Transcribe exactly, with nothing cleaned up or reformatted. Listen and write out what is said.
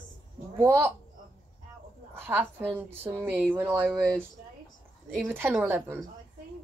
What happened to me when I was either ten or eleven?